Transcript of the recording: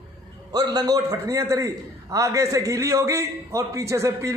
और लंगोट फटनी है तेरी, आगे से गीली होगी और पीछे से पीली।